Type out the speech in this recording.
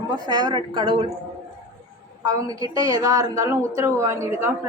ரொம்ப ஃபேவரட் கடவுள். அவங்கக்கிட்ட எதாக இருந்தாலும் உத்தரவு வாங்கிட்டு தான்.